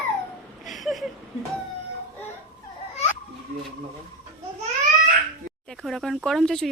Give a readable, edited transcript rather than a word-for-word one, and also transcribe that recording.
দেখো, ওরা এখন করমচা চুরি।